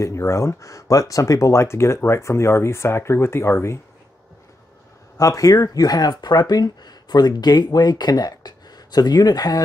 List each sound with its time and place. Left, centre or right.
0.0 s speech: left
5.1 s speech: left